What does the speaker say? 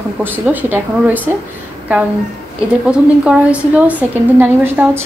করছিল সেটা এখনও রয়েছে, কারণ এদের প্রথম দিন করা হয়েছিল, সেকেন্ড দিন নানির বাসায় দেওয়া।